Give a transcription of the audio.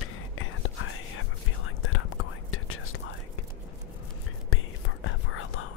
And I have a feeling that I'm going to just like be forever alone.